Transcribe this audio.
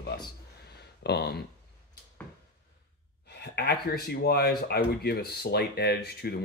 Of us. Accuracy wise, I would give a slight edge to the